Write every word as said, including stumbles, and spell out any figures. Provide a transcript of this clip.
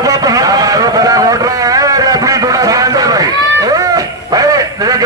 बारो बड़ा घोट रहा है, रेफरी थोड़ा ध्यान दे भाई। भाई।